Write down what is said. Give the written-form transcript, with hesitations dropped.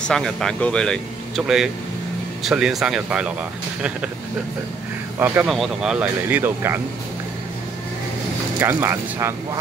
生日蛋糕俾你，祝你出年生日快樂啊！哇！今日我同阿麗嚟呢度揀揀晚餐，哇！